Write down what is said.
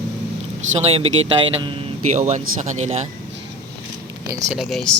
So ngayon bigay tayo ng PO1 sa kanila. Yan sila guys.